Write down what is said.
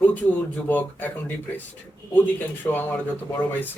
প্রচুর যুবক এখন ডিপ্রেসড। অধিকাংশ আমার যত বড় ভাই।